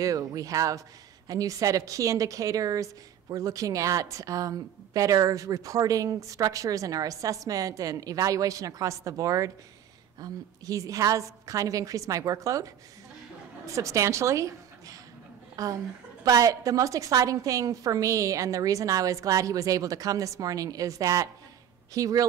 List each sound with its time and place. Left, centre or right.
0.0 s a woman's voice: right
13.7 s a woman's voice: right